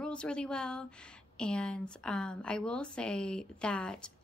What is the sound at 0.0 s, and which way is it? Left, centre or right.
Speech, centre.